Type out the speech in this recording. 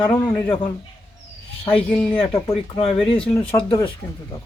কারণ উনি যখন সাইকেল নিয়ে একটা পরিক্রমায় বেরিয়েছিলেন, ছদ্মবেশ কিন্তু তখন।